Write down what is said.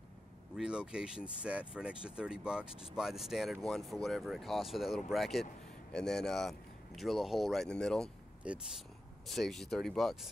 Relocation set for an extra 30 bucks. Just buy the standard one for whatever it costs for that little bracket, and then drill a hole right in the middle. It saves you 30 bucks.